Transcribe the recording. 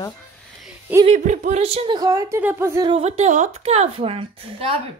И ви препоръчам да ходите да пазарувате от Kaufland. Да, бе.